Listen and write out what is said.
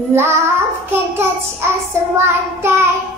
Love can touch us one day.